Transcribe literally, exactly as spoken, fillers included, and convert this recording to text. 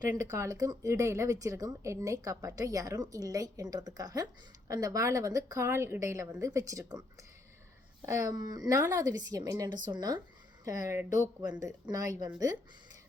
ரெண்டு காலுக்கும் இடையில வச்சிருக்கும். என்னை காப்பாற்ற யாரும் இல்லை என்றதுக்காக அந்த வாலை வந்து கால் இடையில வந்து வச்சிருக்கும். ஆம், நாலாவது விஷயம் என்னென்னு சொன்னால், டோக் வந்து நாய் வந்து.